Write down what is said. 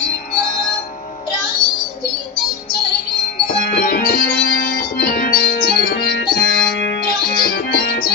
Rajita.